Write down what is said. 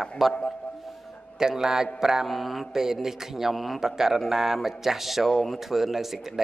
បុត្រទាំងឡាយ5 ពេលនេះខ្ញុំប្រករណាម្ចាស់សូមធ្វើនៅសេចក្តី។